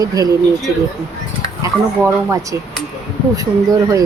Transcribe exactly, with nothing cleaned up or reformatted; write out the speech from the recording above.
ঢেলে নিয়েছি, দেখুন এখনও গরম আছে, খুব সুন্দর হয়ে।